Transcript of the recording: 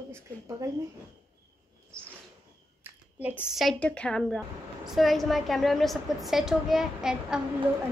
इसके बगल में। Let's set the camera. So guys, हमारा कैमरा वैमरा सब कुछ सेट हो गया है एंड अब हम लोग।